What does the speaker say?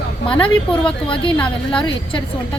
ಮನವಿ ಪೂರ್ವಕವಾಗಿ ನಾವೆಲ್ಲರೂ ಎಚ್ಚರಿಸುವಂಥ.